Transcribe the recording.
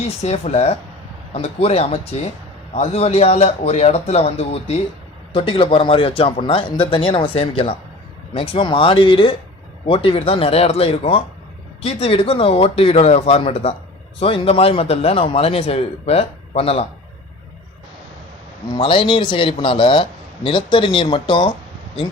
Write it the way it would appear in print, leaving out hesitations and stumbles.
சேஃபில் அந்த கூரையை அமைச்சு அது வழியால் ஒரு இடத்துல வந்து ஊற்றி தொட்டிக்குள்ளே போகிற மாதிரி வச்சோம் அப்படின்னா இந்த தண்ணியை நம்ம சேமிக்கலாம். மேக்ஸிமம் மாடி வீடு, ஓட்டு வீடு தான் நிறையா இடத்துல இருக்கும். கீத்து வீடுக்கும் இந்த ஓட்டு வீடோட ஃபார்மேட்டு தான். ஸோ இந்த மாதிரி மெத்தடில் நம்ம மழைநீர் சேகரிப்பை பண்ணலாம். மழைநீர் சேகரிப்புனால நிலத்தடி நீர் மட்டும்.